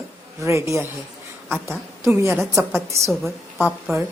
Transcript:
Ready आहे. आता तुम्ही याला चपातीसोबत, पापड.